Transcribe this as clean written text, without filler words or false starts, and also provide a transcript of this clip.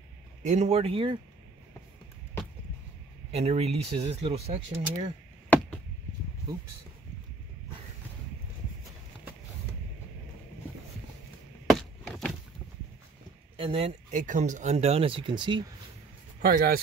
inward here, and it releases this little section here. Oops. And then it comes undone, as you can see. All right, guys.